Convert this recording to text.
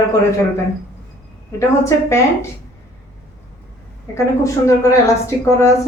করে ফেলবেন। এটা হচ্ছে প্যান্ট, এখানে খুব সুন্দর করে এলাস্টিক করা আছে।